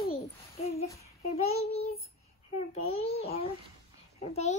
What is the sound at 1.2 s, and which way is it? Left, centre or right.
A child's voice, centre.